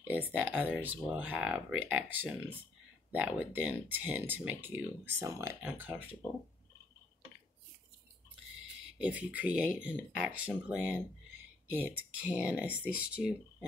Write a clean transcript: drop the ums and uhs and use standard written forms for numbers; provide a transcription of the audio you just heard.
is that others will have reactions that would then tend to make you somewhat uncomfortable. If you create an action plan, it can assist you.